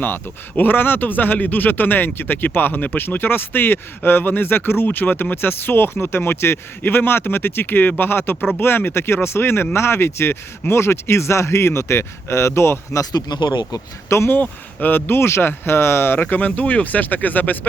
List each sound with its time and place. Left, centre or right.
0.0 s speech: left
14.1 s speech: left
14.4 s speech: left
16.2 s speech: left